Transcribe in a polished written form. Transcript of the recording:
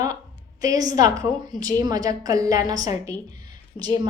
तेच दाखव जे माझ्या कल्याणासाठी, जे.